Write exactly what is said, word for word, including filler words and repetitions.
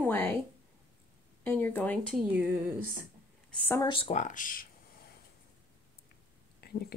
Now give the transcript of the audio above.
Way, and you're going to use summer squash. And you can